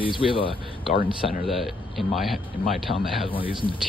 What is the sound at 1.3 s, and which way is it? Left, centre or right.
A man's voice, centre.